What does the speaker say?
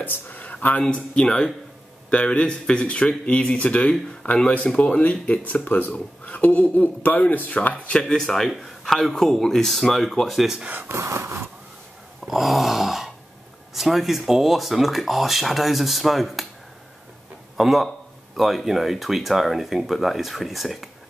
And, you know, there it is, physics trick, easy to do, and most importantly, it's a puzzle. Oh, bonus track, check this out. How cool is smoke? Watch this. Oh, smoke is awesome. Look at, oh, shadows of smoke. I'm not, like, you know, tweaked out or anything, but that is pretty sick.